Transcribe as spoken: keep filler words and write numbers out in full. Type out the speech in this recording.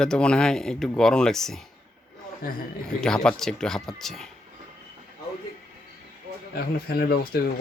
এটা তো মনে হয় একটু গরম লাগছে। হ্যাঁ হ্যাঁ, একটু হাঁপাচ্ছে, একটু হাঁপাচ্ছে। এখনো ফ্যানের ব্যবস্থা।